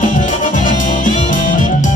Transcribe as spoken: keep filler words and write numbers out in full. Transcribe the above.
(no speech)